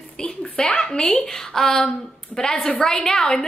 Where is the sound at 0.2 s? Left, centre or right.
Left.